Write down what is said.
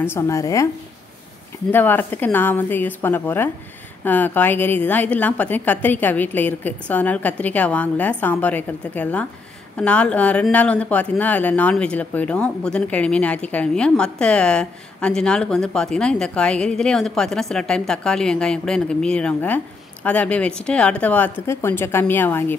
சொன்னார். இந்த வாரத்துக்கு நான் வந்து யூஸ் பண்ண போகிற காய்கறி இதுதான். இதெல்லாம் பார்த்தீங்கன்னா கத்திரிக்காய் வீட்டில் இருக்குது. ஸோ அதனால் கத்திரிக்காய் வாங்கலை. சாம்பார் வைக்கிறதுக்கு எல்லாம் 2 நாள் வந்து பார்த்திங்கன்னா அதில் நான்வெஜ்ஜில் போயிடும். புதன்கிழமையும் ஞாயிற்றுக்கிழமையும். மற்ற 5 நாளுக்கு வந்து பார்த்திங்கன்னா இந்த காய்கறி. இதிலே வந்து பார்த்திங்கன்னா சில டைம் தக்காளி வெங்காயம் கூட எனக்கு மீறிடுங்க. அதை அப்படியே வச்சுட்டு அடுத்த வாரத்துக்கு கொஞ்சம் கம்மியாக வாங்கி.